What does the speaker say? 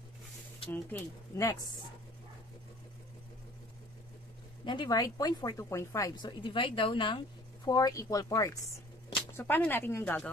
Okay, next. Then divide 0.4 to 0.5. So, i-divide daw ng 4 equal parts. So, paano natin yung gagawin?